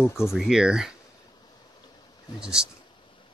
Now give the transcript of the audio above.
Oak over here. I just